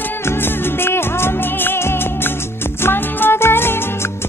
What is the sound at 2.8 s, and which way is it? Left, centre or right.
Music, left.